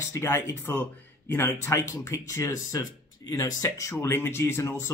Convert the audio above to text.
Investigated for, you know, taking pictures of, you know, sexual images and all sorts.